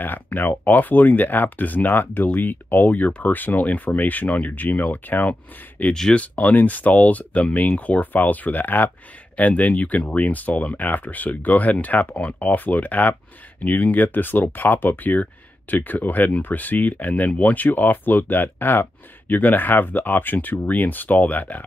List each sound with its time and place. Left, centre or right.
0.0 s speech: left